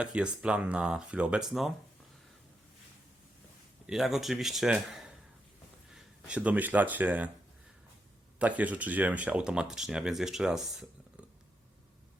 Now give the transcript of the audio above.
Taki jest plan na chwilę obecną. Jak oczywiście się domyślacie, takie rzeczy dzieją się automatycznie, a więc jeszcze raz.